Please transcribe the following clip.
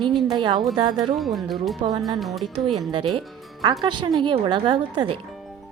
ಕಣ್ಣಿನಿಂದ ಯಾವುದಾದರೂ ಒಂದು ರೂಪವನ್ನು ನೋಡಿತು ಎಂದರೆ ಆಕರ್ಷಣೆಗೆ ಒಳಗಾಗುತ್ತದೆ.